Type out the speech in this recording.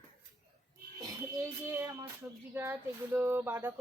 এই যে আমার সবজি গাছ, এগুলো বাঁধাকপি।